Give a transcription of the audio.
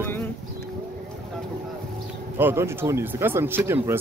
Oh, going to Tony's. They got some chicken breast.